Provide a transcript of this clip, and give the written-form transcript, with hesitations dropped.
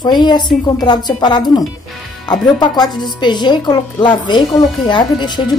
Foi assim comprado separado, não. Abri o pacote, despejei, lavei, coloquei água e deixei de